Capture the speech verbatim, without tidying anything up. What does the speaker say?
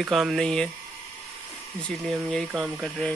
काम नहीं है, इसीलिए हम यही काम कर रहे हैं।